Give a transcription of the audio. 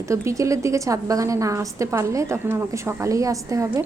তো বিকেলের দিকে ছাদ বাগানে না আসতে পারলে তখন আমাকে সকালেই আসতে হবে।